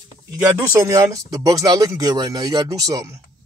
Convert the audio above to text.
You got to do something, Giannis. The Bucks not looking good right now. You got to do something.